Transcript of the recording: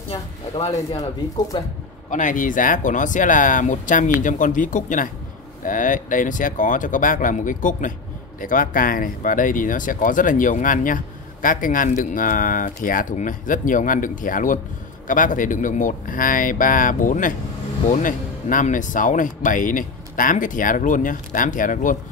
Nha. Đấy, các bác lên cho em là ví cúc đây. Con này thì giá của nó sẽ là 100.000 cho một con ví cúc như này. Đấy, đây nó sẽ có cho các bác là một cái cúc này để các bác cài này, và đây thì nó sẽ có rất là nhiều ngăn nhá. Các cái ngăn đựng thẻ thùng này, rất nhiều ngăn đựng thẻ luôn. Các bác có thể đựng được 1, 2, 3, 4 này, 4 này, 5 này, 6 này, 7 này, 8 cái thẻ được luôn nhá, 8 thẻ được luôn.